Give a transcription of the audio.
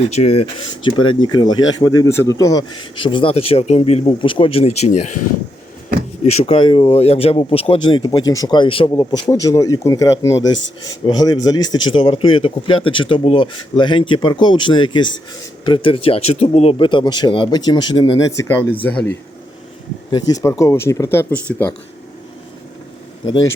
Чи передні крила. Я їх видивлюся до того, щоб знати, чи автомобіль був пошкоджений чи ні. І шукаю, як вже був пошкоджений, то потім шукаю, що було пошкоджено, і конкретно десь вглиб залізти, чи то вартує то купляти, чи то було легеньке парковочне якесь притертя, чи то було бита машина. А биті машини мене не цікавлять взагалі. Якісь парковочні притертості так. А де є.